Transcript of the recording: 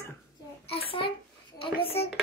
Anderson.